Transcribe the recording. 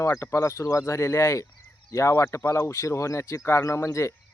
वाटपाला सुरुवात झालेली आहे. या वाटपाला उशीर होण्याची कारणं म्हणजे.